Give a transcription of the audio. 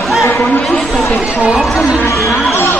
California, second call to mat 9.